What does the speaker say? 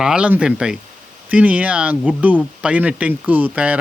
రాళ్ళను తింటాయి. తిని ఆ గుడ్డు పైన టెంకు.